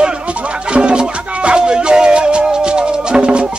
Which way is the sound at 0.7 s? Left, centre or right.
Right.